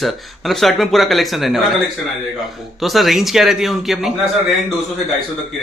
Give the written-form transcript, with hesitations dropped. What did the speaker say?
Sir मतलब shirt में पूरा कलेक्शन रहने वाला है। कलेक्शन आ जाएगा आपको। तो सर रेंज क्या रहती है उनकी अपनी? अपना सर रेंज 200 से 250 तक की।